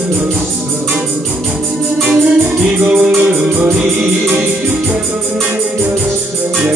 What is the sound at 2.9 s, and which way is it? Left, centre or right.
Music, right.